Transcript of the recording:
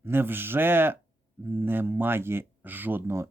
Невже немає жодного